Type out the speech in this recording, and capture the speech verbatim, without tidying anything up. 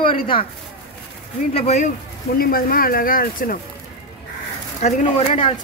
ஒரு தான் வீட்டில் போய் முன்னி மதமாக அழகாக அலசணும். அதுக்குன்னு ஒரே அலசி.